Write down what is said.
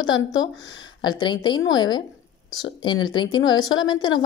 Lo tanto, al 39, en el 39 solamente nos